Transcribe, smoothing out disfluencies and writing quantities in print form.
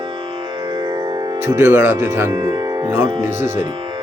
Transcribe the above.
ছুটে বেড়াতে থাকবো, not necessary.